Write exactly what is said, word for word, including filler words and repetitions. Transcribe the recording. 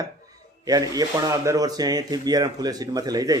એ એ પણ આ દર વર્ષે અહીંથી બિયારણ ફૂલે સીડમાંથી લઈ જાય.